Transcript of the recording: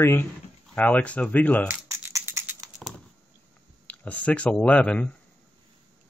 Alex Avila. A 6'11".